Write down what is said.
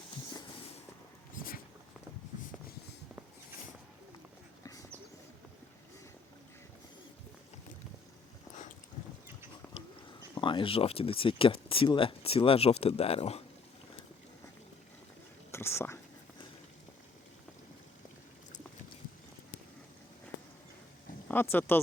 Ай, жовті, дивіться, яке ціле, ціле жовте дерево. Краса. А це та